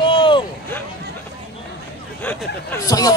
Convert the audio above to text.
Saya.